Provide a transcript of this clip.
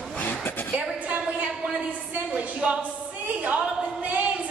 Every time we have one of these assemblies, you all see all of the things.